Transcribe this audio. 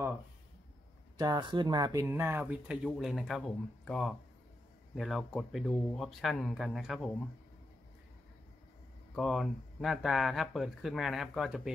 จะขึ้นมาเป็นหน้าวิทยุเลยนะครับผมก็ เดี๋ยวเรากดไปดู option กันนะครับผม ก็หน้าตาถ้าเปิดขึ้นมานะครับ ก็จะเป็